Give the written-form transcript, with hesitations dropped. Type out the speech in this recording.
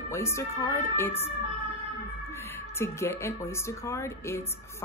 Oyster card, it's